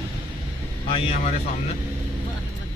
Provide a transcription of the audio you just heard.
आई हैं हमारे सामने।